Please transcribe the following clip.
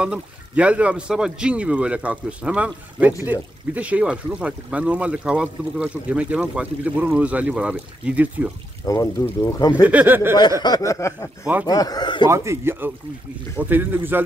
Geldi abi sabah cin gibi böyle kalkıyorsun. Hemen ve bir de şey var, şunu fark ettim. Ben normalde kahvaltıda bu kadar çok yemek yemem Fatih. Bir de buranın o özelliği var abi. Yedirtiyor. Aman dur Doğukan Bey. Şimdi bayağı... Fatih ya, otelin de güzel.